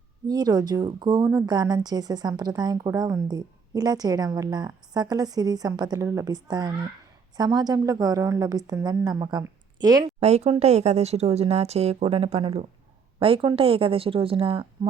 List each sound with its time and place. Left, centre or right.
0.3 s speech: centre
10.2 s speech: right